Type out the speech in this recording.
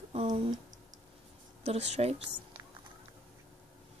Little stripes.